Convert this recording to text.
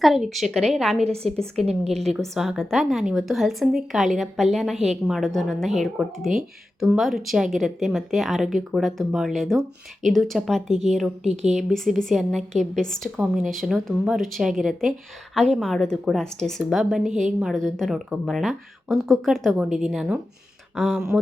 ನಮಸ್ಕಾರ ವೀಕ್ಷಕರೇ, ರಾಮಿ ರೆಸಿಪೀಸ್ಗೆ ನಿಮಗೆಲ್ರಿಗೂ ಸ್ವಾಗತ. ನಾನಿವತ್ತು ಹಲಸಂದೆ ಕಾಳಿನ ಪಲ್ಯನ ಹೇಗೆ ಮಾಡೋದು ಅನ್ನೋದನ್ನ ಹೇಳ್ಕೊಡ್ತಿದ್ದೀನಿ. ತುಂಬ ರುಚಿಯಾಗಿರುತ್ತೆ ಮತ್ತು ಆರೋಗ್ಯ ಕೂಡ ತುಂಬ ಒಳ್ಳೆಯದು. ಇದು ಚಪಾತಿಗೆ, ರೊಟ್ಟಿಗೆ, ಬಿಸಿ ಬಿಸಿ ಅನ್ನಕ್ಕೆ ಬೆಸ್ಟ್ ಕಾಂಬಿನೇಷನು, ತುಂಬ ರುಚಿಯಾಗಿರುತ್ತೆ. ಹಾಗೆ ಮಾಡೋದು ಕೂಡ ಅಷ್ಟೇ ಸುಲಭ. ಬನ್ನಿ ಹೇಗೆ ಮಾಡೋದು ಅಂತ ನೋಡ್ಕೊಂಬರೋಣ. ಒಂದು ಕುಕ್ಕರ್ ತೊಗೊಂಡಿದ್ದೀನಿ ನಾನು.